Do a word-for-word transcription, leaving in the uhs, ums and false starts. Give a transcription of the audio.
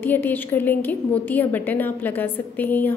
Attach कर लेंगे। मोती या बटन आप लगा सकते हैं यहाँ।